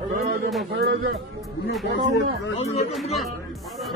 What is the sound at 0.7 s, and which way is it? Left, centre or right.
Speech, right.